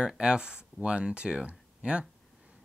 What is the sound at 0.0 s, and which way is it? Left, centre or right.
Speech, right.